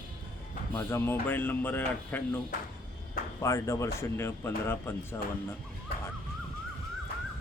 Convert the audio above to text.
माझा mobile number आहे 9850015558.